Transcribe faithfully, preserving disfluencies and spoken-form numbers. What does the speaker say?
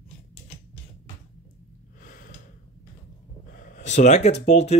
So that gets bolted.